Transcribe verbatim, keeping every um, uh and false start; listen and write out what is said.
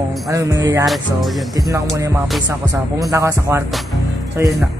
Ano yung mangyayari. So yun, titignan ko muna yung mga pinsan ko sa pumunta ko sa kwarto. So yun na.